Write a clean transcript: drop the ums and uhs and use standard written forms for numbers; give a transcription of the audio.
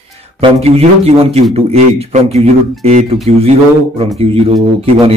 From Q0, Q1, Q2, A, from Q0 A to Q0, from Q0, Q1.